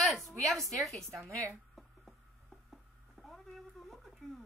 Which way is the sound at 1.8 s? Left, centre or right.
Centre.